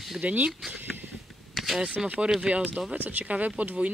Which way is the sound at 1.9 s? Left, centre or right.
Right.